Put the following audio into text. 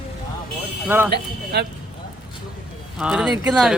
നിൽക്കുന്ന.